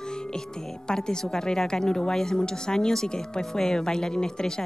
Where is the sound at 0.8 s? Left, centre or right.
Centre.